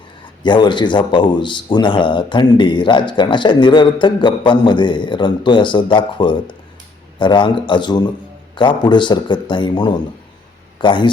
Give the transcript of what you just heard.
या वर्षीचा पाऊस, उन्हाळा, थंडी, राजकारण अशा निरर्थक गप्पांमध्ये रंगतोय असं दाखवत रांग अजून का पुढे सरकत नाही म्हणून काही.